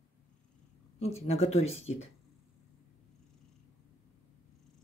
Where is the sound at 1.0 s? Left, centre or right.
Left.